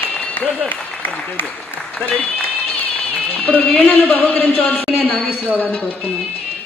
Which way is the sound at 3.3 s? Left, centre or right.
Left.